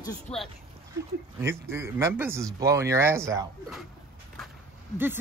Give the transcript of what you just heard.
To stretch. Memphis is blowing your ass out. This